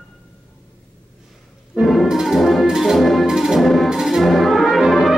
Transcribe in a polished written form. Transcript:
(no speech)